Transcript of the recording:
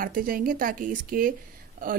मारते जाएंगे ताकि इसके।